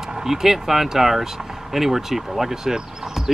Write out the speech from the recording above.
You can't find tires anywhere cheaper. Like I said,